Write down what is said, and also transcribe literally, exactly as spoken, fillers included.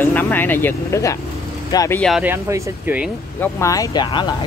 Đừng nắm hai này giật nó đứt à. Rồi bây giờ thì anh Phi sẽ chuyển góc máy trả lại.